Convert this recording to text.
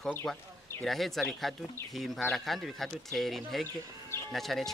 Bikorwa biraheza bikaduhimbara kandi bikadutera intege na cane.